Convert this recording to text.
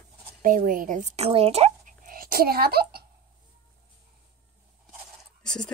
Where does glitter? Can I have it? This is the